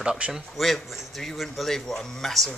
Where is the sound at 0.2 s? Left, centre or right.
Right.